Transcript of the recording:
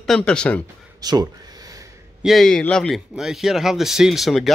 10% sure. Yay, lovely. Here I have the seals on the